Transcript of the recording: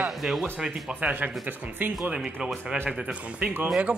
De USB tipo C a jack de 3,5, de micro USB a jack de 3,5. Me voy a